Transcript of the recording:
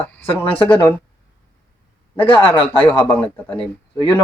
Nang sa ganun, nag-aaral tayo habang nagtatanim. So yun.